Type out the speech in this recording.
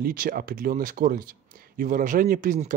Наличие определенной скорости. И выражение признака.